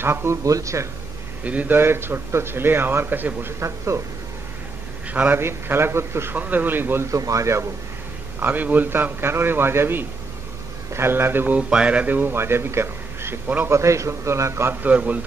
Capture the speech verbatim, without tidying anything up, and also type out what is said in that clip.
ঠাকুর বলছেন, হৃদয়ের ছোট্ট ছেলে আমার কাছে বসে থাকতো, সারাদিন খেলা করতো, সন্ধে হলেই বলতো মা যাব। আমি বলতাম কেন রে মা যাবি, খেলনা দেবো, পায়রা দেবো, মা যাবি কেন? সে কোনো কথাই শুনতো না, কাঁদতো আর বলতো।